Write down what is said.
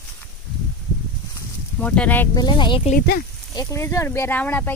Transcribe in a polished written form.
Motor એક બે લેલા, એક લીધા, એક લીધો ને બે રાવણા.